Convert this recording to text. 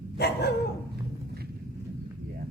Yeah.